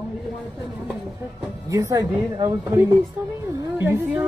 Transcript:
You didn't want to put me on in the first place. Yes, I did. I was putting. Baby, stop being rude. You see how